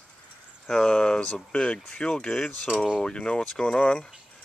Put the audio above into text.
Has a big fuel gauge, so you know what's going on.